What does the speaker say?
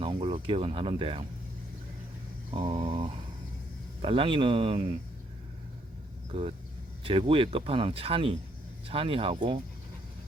나온 걸로 기억은 하는데, 딸랑이는 그 제구의 끝판왕 찬이하고.